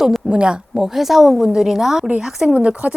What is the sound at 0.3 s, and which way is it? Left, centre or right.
Speech, right.